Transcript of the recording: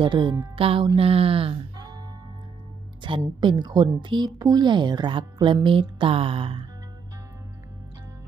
ริญก้าวหน้า ฉันเป็นคนที่ผู้ใหญ่รักและเมตตา